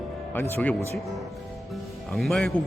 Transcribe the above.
아니, 저게 뭐지? 악마의 곡.